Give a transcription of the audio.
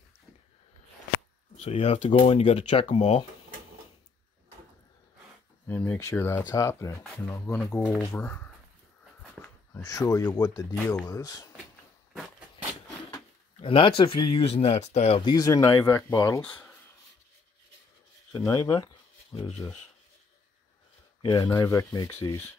So you have to go and you got to check them all and make sure that's happening. And I'm going to go over and show you what the deal is. And that's if you're using that style. These are Nivec bottles. Is it Nivec? What is this? Yeah, Nivec makes these.